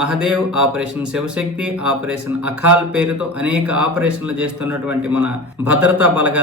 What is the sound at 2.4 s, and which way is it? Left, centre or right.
Speech, right.